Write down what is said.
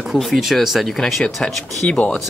Cool feature is that you can actually attach keyboards.